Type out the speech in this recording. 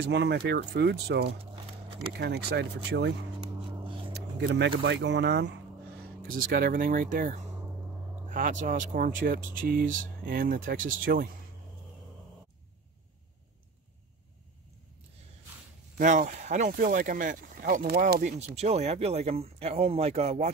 Is one of my favorite foods, so I get kind of excited for chili. Get a Megabite going on because it's got everything right there. Hot sauce, corn chips, cheese, and the Texas chili. Now, I don't feel like I'm out in the wild eating some chili. I feel like I'm at home like watching.